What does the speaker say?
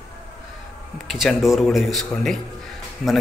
Kitchen door కూడా చూసుకోండి. మన.